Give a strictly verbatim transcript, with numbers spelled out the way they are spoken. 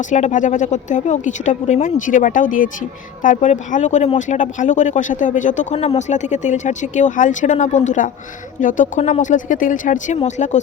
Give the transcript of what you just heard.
মশলাটা ভাজা ভাজা করতে হবে ও কিছুটা পরিমাণ জিরে বাটাও দিয়েছি। তারপরে ভালো করে মশলাটা ভালো করে কষাতে হবে যতক্ষণ না মশলা থেকে তেল ছাড়ছে। কেউ হাল ছেড়ো না বন্ধুরা, যতক্ষণ না মশলা থেকে তেল ছাড়ছে মশলা।